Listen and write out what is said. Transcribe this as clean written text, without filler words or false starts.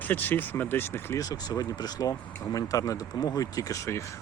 36 медичних ліжок сьогодні прийшло гуманітарною допомогою, тільки що їх.